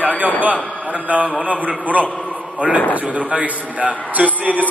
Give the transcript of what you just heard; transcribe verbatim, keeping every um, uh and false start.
야경과 아름다운 원허브를 보러 얼른 다시 오도록 하겠습니다. To see this.